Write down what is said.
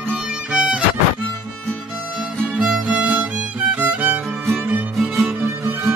(no speech)